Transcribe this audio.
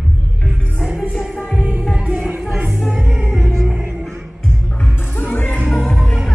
Chcę być jak naiwne, piękne sny, które mówią.